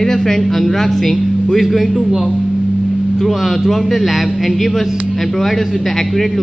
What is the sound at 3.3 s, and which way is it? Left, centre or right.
A man's voice, centre.